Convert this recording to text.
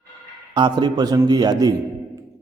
આખરી પસંદગી યાદી.